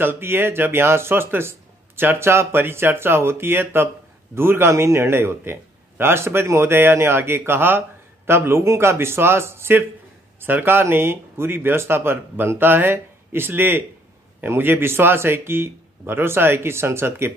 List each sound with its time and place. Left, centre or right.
0.0 s a man's voice: right